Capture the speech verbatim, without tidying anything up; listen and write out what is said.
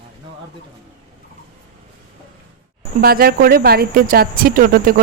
বাজার করে বাড়িতে যাচ্ছি টোটোতে করে।